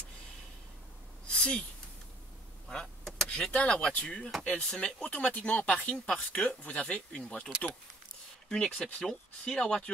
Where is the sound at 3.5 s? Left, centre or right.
Left.